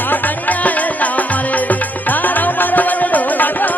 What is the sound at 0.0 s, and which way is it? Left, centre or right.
Music, left.